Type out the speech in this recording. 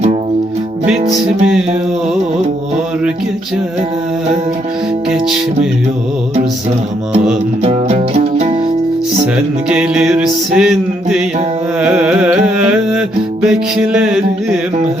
Bitmiyor geceler, geçmiyor zaman. Sen gelirsin diye beklerim.